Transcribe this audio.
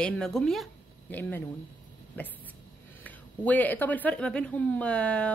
اما جوميا يا اما نون بس. وطب الفرق ما بينهم.